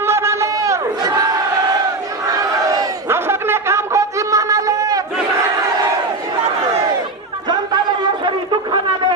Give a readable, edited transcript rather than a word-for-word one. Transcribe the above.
नसक्ने कामको जिम्मा नले, जनताले यसरी दुःख नदे।